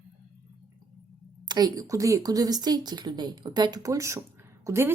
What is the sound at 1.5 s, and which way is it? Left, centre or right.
Speech, centre.